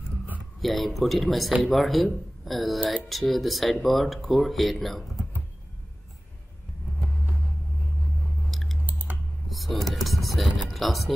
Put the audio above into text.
Yeah, I imported my sidebar here. I will write the sidebar core here now. So let's assign a class name.